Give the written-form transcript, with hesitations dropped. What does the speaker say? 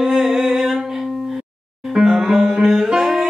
I'm on the